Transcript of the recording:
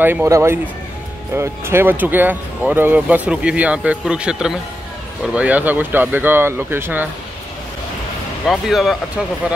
Time हो रहा है भाई 6 बज चुके हैं और बस रुकी थी यहाँ पे कुरुक्षेत्र में। और भाई ऐसा कुछ ढाबे का लोकेशन है, काफ़ी ज़्यादा अच्छा सफ़र।